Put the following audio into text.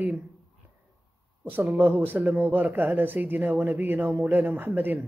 وصلى الله وسلم وبارك على سيدنا ونبينا ومولانا محمد.